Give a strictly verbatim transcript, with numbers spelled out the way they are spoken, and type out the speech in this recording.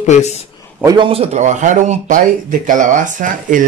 Pues hoy vamos a trabajar un pie de calabaza.